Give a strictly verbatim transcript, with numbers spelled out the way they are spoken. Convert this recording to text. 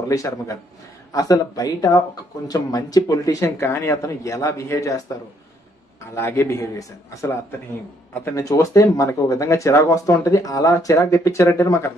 మురళీ శర్మ గారు అసలు బయట ఒక కొంచెం మంచి పొలిటీషియన్ కానీ అతను ఎలా బిహేవ్ చేస్తారు అలాగే బిహేవ్ చేశారు. అసలు అతని అతన్ని చూస్తే మనకు ఒక విధంగా చిరాకు వస్తూ ఉంటుంది. అలా చిరాకు తెప్పించారంటే మాకు అర్థం.